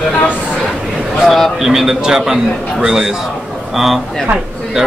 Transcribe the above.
You mean the Japan release? There.